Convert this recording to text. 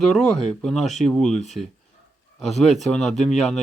Дороги по нашій вулиці, а зветься вона Дем'яна.